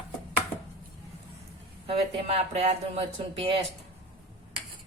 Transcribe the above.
હવે તેમાં આપણે આદુ મરચું પેસ્ટ.